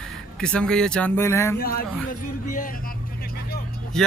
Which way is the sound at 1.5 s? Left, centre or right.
Left.